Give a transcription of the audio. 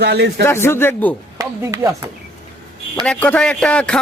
Just শুধু দেখবো। সব দিক দিয়ে আছে। মানে এক কথায় একটা।